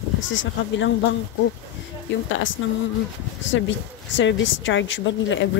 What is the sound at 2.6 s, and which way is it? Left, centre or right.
Speech, left.